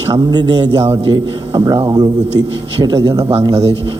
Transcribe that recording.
সামনে নিয়ে যাওয়ার যে আমরা অগ্রগতি, সেটা যেন বাংলাদেশ।